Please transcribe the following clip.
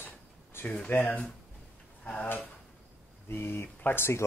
To then have the plexiglass.